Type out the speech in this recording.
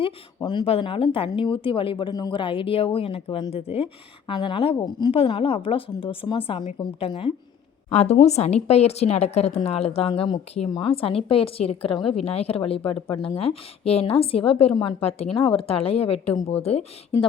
9 நாளும் தண்ணி ஊற்றி வழிபடணுங்கிற ஐடியாவும் எனக்கு வந்தது. அதனால் 9 நாளும் அவ்வளோ சந்தோஷமாக சாமி கும்பிட்டேங்க. அதுவும் சனிப்பெயர்ச்சி நடக்கிறதுனால தாங்க முக்கியமாக. சனிப்பெயர்ச்சி இருக்கிறவங்க விநாயகர் வழிபாடு பண்ணுங்க. ஏன்னா சிவபெருமான் பார்த்திங்கன்னா அவர் தலையை வெட்டும்போது இந்த